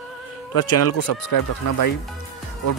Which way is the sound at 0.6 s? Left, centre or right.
Left.